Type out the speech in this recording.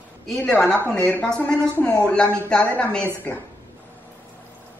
Y le van a poner más o menos como la mitad de la mezcla.